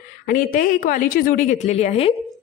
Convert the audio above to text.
आणि इथे एक वालीची जुडी घेतलेली आहे.